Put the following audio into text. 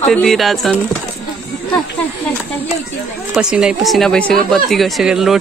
त्यो दिइरहेछन्। पसिनै पसिना भइसक्यो, बत्ती गइसक्यो, लोड।